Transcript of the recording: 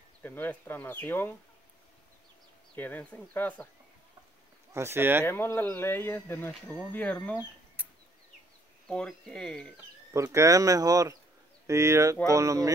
De nuestra nación, quédense en casa. Así es. Acatemos las leyes de nuestro gobierno porque es mejor ir con lo